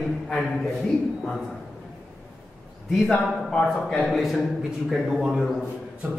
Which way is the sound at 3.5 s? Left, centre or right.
Centre.